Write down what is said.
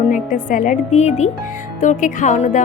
একটা স্যালাড দিয়ে দিই। তো ওকে খাওয়ানো দাওয়ানো।